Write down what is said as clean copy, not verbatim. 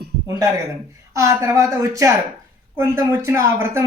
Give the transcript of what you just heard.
ఉంటారు కదండి. ఆ తర్వాత వచ్చారు. కొంత వచ్చిన ఆ వ్రతం.